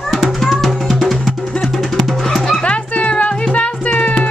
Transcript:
Faster, Rohi, faster!